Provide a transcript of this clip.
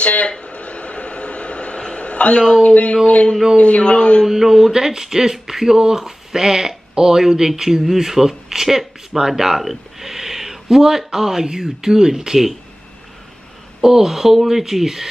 No, no, no, no, no. That's just pure fat oil that you use for chips, my darling. What are you doing, Kate? Oh, holy Jesus.